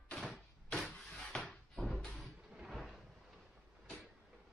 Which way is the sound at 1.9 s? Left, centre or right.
Centre.